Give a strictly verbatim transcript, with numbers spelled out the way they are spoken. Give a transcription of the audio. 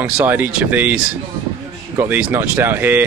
Alongside each of these, got these notched out here.